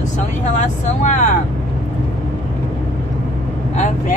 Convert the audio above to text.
Só em relação a